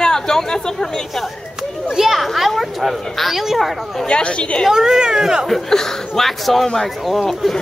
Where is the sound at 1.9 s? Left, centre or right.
Centre.